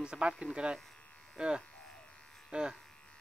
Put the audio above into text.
สะบัดขึ้นก็ได้ เออ เออ